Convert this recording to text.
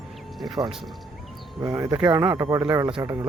False. ഇതൊക്കെയാണ് അട്ടപ്പാടിയിലെ വെള്ളച്ചാട്ടങ്ങൾ.